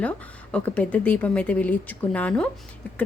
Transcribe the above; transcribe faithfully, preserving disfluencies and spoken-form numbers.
ఒక పెద్ద దీపం అయితే వెలిగించుకున్నాను. ఇక్కడ.